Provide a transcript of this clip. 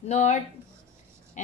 North.